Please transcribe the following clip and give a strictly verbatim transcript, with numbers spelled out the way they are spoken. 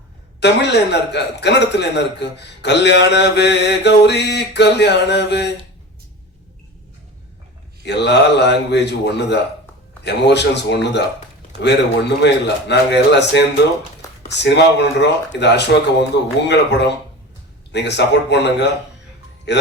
தமிழ்ல என்ன இருக்கு? கன்னடத்துல என்ன இருக்கு? கல்யாணவே கௌரி கல்யாணவே. எல்லா லாங்குவேஜும் ஒண்ணுதான், எமோஷன்ஸ் ஒண்ணுதான், வேற ஒண்ணுமே இல்லை. நாங்க எல்லாம் சேர்ந்தும் சினிமா பண்றோம். இது அசோக வந்து உங்களை படம், நீங்க சப்போர்ட் பண்ணுங்க.